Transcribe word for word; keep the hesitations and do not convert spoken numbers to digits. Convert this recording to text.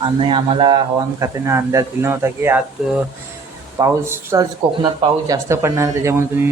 आणि आम्हाला हवामान खात्याने अंदाज दिला होता की आज पाऊसचाच कोकणात पाऊस जास्त पडणार आहे, त्याच्यामुळे तुम्ही.